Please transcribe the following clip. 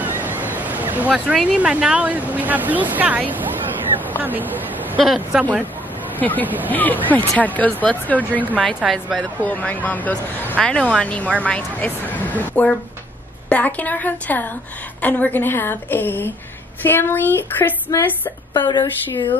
It was raining, but now we have blue sky coming somewhere. My dad goes, let's go drink Mai Tais by the pool. My mom goes, I don't want any more Mai Tais. We're back in our hotel and we're gonna have a family Christmas photo shoot.